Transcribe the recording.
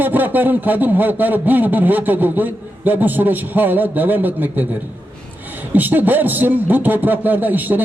Toprakların kadim halkları bir bir yok edildi ve bu süreç hala devam etmektedir. İşte Dersim bu topraklarda işlenen